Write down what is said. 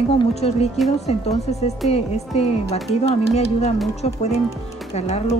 Tengo muchos líquidos, entonces este batido a mí me ayuda mucho. Pueden calarlo.